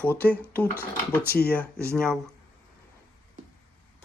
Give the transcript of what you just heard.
Капоти тут, бо ці я зняв.